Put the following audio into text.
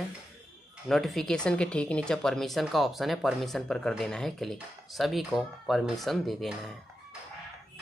Notification के ठीक नीचे परमिशन का ऑप्शन है, परमिशन पर कर देना है क्लिक। सभी को परमिशन दे देना है।